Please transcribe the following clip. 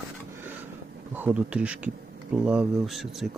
Походу, трішки плавився цей.